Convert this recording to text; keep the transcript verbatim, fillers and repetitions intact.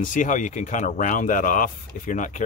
And see how you can kind of round that off if you're not careful.